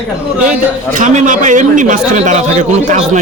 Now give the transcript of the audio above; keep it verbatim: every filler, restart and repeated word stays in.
এই শামীম আপা এমনি মাঝখানে দাঁড়া থাকে, কোনো কাজ নাই।